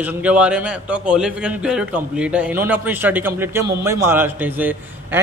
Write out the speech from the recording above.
के बारे में। तो qualification graduate complete है। इन्होंने अपनी स्टडी कंप्लीट किया मुंबई महाराष्ट्र से।